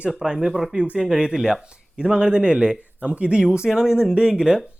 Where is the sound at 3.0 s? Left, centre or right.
Right.